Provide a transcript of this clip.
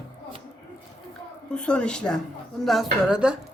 Bu son işlem. Bundan sonra da